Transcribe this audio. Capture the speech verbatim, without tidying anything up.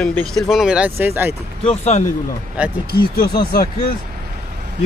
Besh telefon nomeri aytsangiz ayting. To'qsonlik ular. Ayting. Ikki yuz to'qson sakkiz.